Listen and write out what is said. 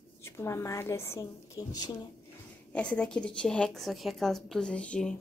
Tipo uma malha assim, quentinha. Essa daqui do T-Rex, aqui é aquelas blusas de